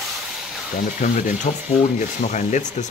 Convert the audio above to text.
Damit können wir den Topfboden jetzt noch ein letztes